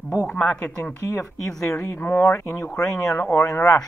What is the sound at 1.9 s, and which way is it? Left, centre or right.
Speech, left.